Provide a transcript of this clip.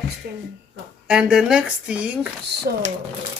And the next thing. So.